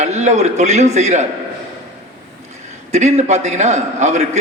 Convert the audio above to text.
நல்ல ஒரு தொழிலும் செய்கிறார். திடீர்னு பாத்தீங்கன்னா அவருக்கு